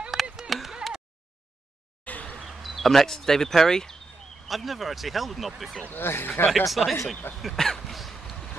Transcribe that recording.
Up next, David Perry. I've never actually held a knob before. Quite exciting.